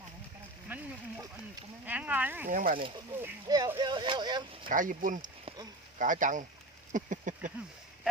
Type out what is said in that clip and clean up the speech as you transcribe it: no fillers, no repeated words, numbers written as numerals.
มันแข็งไง นี่ยังบ้านนี่ เอวเอวเอวเอว ขาญี่ปุ่น ขาจัง